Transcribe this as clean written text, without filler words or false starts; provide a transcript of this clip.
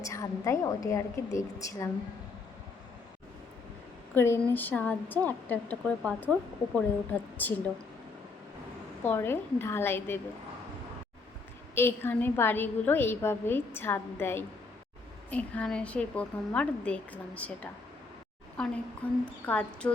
ছাদ দেয়, ওইটাই আর কি দেখছিলাম। ক্রেনের সাহায্যে একটা একটা করে পাথর উপরে ওঠাচ্ছিল, পরে ঢালাই দেবে। এখানে বাড়িগুলো এইভাবেই ছাদ দেয়। এখানে সেই প্রথমবার দেখলাম সেটা। অনেকক্ষণ কাজ।